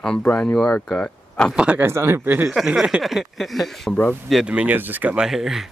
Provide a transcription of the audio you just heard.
I'm brand new haircut. Oh fuck, I sounded British. Bro. Yeah, Dominguez just cut my hair.